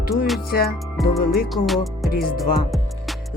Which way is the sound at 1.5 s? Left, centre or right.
Centre.